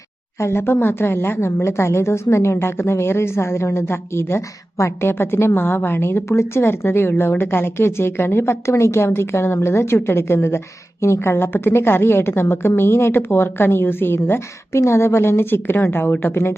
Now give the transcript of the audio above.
കള്ളപ്പം മാത്രമല്ല, നമ്മൾ തലേദിവസം തന്നെ ഉണ്ടാക്കുന്ന വേറൊരു സാധനമാണ് ഇത് വട്ടയപ്പത്തിന്റെ മാവാണ്. ഇത് പുളിച്ച് വരുന്നതേ ഉള്ളൂ. അതുകൊണ്ട് കലക്കി വെച്ചേക്കാണ്. ഒരു 10 മണിക്കാകുമ്പോഴത്തേക്കാണ് നമ്മളിത് ചുട്ടെടുക്കുന്നത്. ഇനി കള്ളപ്പത്തിന്റെ കറിയായിട്ട് നമുക്ക് മെയിനായിട്ട് പോർക്കാണ് യൂസ് ചെയ്യുന്നത്. പിന്നെ അതേപോലെ തന്നെ ചിക്കനും ഉണ്ടാവും കേട്ടോ. പിന്നെ.